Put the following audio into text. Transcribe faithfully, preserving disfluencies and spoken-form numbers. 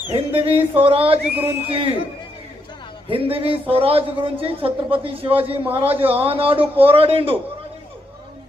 హిందవీ స్వరాజ్ గురించి హిందవీ స్వరాజ్ గురించి ఛత్రపతి శివాజీ మహారాజు ఆనాడు పోరాడిండు.